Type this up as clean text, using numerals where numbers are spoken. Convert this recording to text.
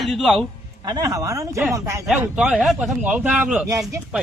દીધું આવું. અને હવાનો છે આમ થાય. હે ઉતાવળ હે, પછી મોડું થાય આપડે. યાર.